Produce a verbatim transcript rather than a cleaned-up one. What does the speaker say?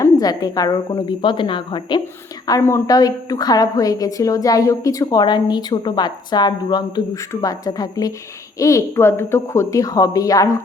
যাতে কারোর কোনো বিপদ না ঘটে। আর মনটাও একটু খারাপ হয়ে গেছিলো। যাই হোক, কিছু করার নেই, ছোটো বাচ্চা আর দুরন্ত দুষ্টু বাচ্চা থাকলে এই একটু আধটু তো ক্ষতি হবেই। আর।